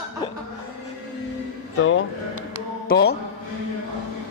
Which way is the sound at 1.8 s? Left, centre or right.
Left.